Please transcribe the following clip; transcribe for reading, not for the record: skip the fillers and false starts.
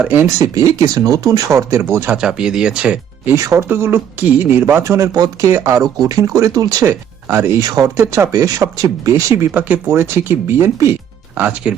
NCP কিছু নতুন শর্তের বোঝা চাপিয়ে দিয়েছে। এই শর্তগুলো কি নির্বাচনের পথকে আরো কঠিন করে তুলছে? আর এই শর্তের চাপে সবচেয়ে বেশি বিপাকে পড়েছে কি বিএনপি? আজকের